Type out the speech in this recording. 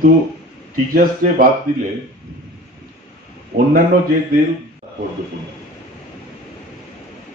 কিন্তু teachers day বাদ দিলে অন্যান্য যে দিন তাৎপর্যপূর্ণ।